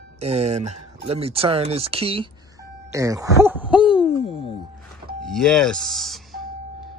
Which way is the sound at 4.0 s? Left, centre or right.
Centre.